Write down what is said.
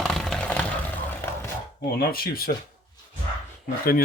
О, навчився наконец.